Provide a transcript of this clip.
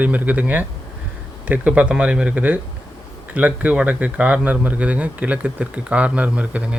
இருக்குதுங்க. தெற்கு பார்த்த மாதிரியும் இருக்குது. கிழக்கு வடக்கு கார்னரும் இருக்குதுங்க. கிழக்கு தெற்கு கார்னரும் இருக்குதுங்க.